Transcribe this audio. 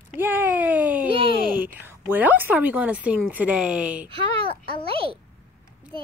Yay! Yay. What else are we going to sing today? How about a lake?